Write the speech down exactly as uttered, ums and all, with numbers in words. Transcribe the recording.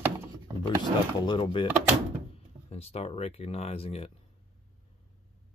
boost up a little bit and start recognizing it.